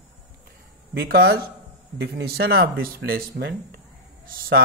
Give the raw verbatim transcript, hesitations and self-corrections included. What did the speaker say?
Because definition of displacement.